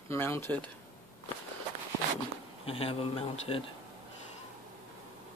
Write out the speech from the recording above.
Mounted. I have them mounted.